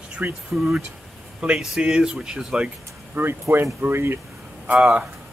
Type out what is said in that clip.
Street food places, which is like very quaint, very